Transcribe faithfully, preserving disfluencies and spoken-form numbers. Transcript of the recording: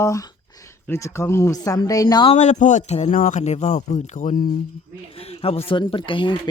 หรือจะของหูซ้ำได้น้อมาละโพดทะละนอคันได้เว้าพื้นคน เฮาบ่สนเพิ่นก็แฮง